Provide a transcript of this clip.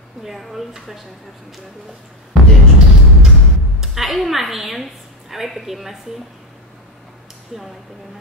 Yeah, all these questions have something to do with. Did you? I eat with my hands. I like to get messy. You don't like to get messy.